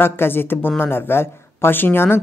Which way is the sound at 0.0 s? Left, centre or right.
Left.